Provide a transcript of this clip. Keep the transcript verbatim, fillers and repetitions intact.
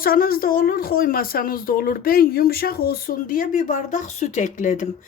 Koysanız da olur, koymasanız da olur. Ben yumuşak olsun diye bir bardak süt ekledim.